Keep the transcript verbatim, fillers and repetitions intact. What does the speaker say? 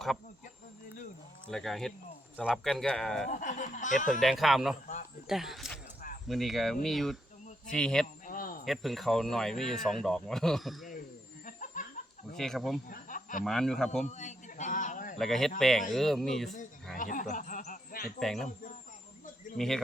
ครับ แล้วก็เฮ็ดสลับกันก็อ่าเฮ็ดผึ่งแดงข้ามเนาะ จ้ะ มื้อนี้ก็มีอยู่สี่เฮ็ดเฮ็ดผึ่งเขาหน่อยมีอยู่สองดอก โอเคครับผมประมาณอยู่ครับผม แล้วก็เฮ็ดแป้งเออมีอยู่หาเฮ็ดตัวเฮ็ดแป้งน้ำมีเฮ็ด